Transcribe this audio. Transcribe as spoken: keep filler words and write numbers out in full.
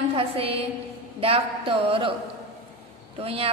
થશે? ડાક્ટર. તો અહીંયા.